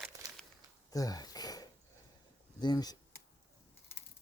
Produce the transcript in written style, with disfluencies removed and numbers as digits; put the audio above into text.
Так. Дивимось.